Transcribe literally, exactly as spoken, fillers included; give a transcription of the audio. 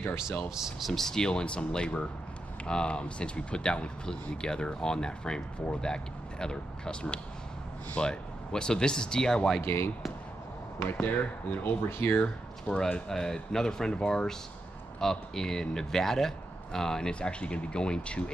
Ourselves some steel and some labor, um, since we put that one completely together on that frame for that other customer. But what, so this is D I Y Gang right there. And then over here for a, a, another friend of ours up in Nevada, uh, and it's actually gonna be going to